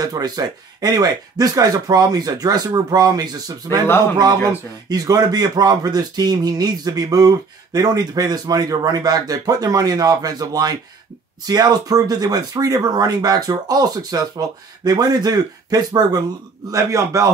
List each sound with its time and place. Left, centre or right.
0.0 s speech: right
4.8 s speech: right